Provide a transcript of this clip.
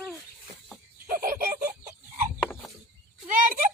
बैठ जा।